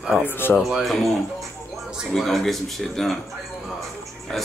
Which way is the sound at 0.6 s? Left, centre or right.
Centre.